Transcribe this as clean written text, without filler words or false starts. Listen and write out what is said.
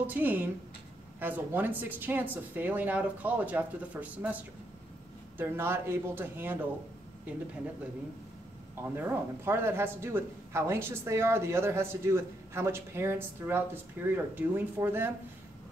Teen has a 1 in 6 chance of failing out of college after the first semester. They're not able to handle independent living on their own. And part of that has to do with how anxious they are. The other has to do with how much parents throughout this period are doing for them.